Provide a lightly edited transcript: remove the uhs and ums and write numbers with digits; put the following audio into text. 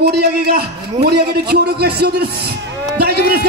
盛り上げる協力が必要です。大丈夫ですか？